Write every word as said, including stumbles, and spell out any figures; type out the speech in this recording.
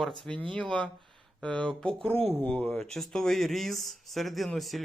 Кварцвініла. Е, По кругу чистовий різ, всередину.